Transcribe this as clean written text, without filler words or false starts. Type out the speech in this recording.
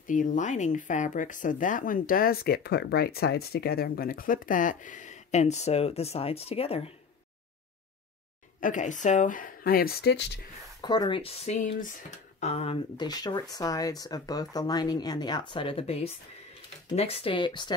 the lining fabric, so that one does get put right sides together. I'm going to clip that and sew the sides together. Okay, so I have stitched 1/4 inch seams on the short sides of both the lining and the outside of the base. Next step